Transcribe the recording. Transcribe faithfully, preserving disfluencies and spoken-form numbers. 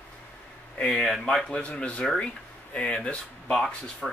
And Mike lives in Missouri, and this box is for